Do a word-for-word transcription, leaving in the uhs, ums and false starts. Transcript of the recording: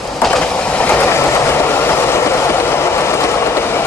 (no speech)